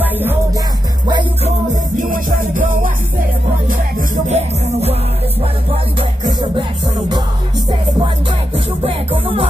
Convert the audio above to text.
Hold down. Where you going if you ain't trying to go out? You say the party back, 'cause your back's on the wall. That's why the party back, 'cause your back's on the wall. You say the party back, 'cause your back on the wall.